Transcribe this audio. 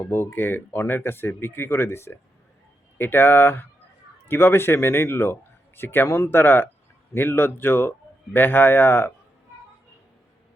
বউকে অন্যের কাছে বিক্রি করে দিছে। এটা কিভাবে সে মেনে নিল? সে কেমন তারা নির্লজ্জ, বেহায়া।